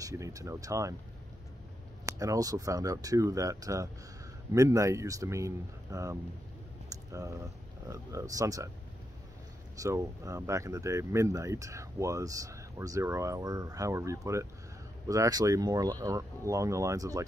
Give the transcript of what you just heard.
You need to know time. And I also found out too that midnight used to mean sunset. So back in the day, midnight was, or 0 hour, or however you put it, was actually more along the lines of like